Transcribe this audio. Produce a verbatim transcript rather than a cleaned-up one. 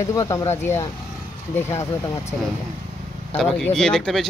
দেবো, তোমরা গিয়ে দেখে আসবে তোমার ছেলেকে। তারপর কি গিয়ে দেখতে পেয়েছিলেন?